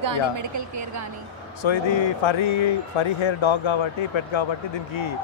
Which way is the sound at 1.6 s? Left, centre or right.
Left.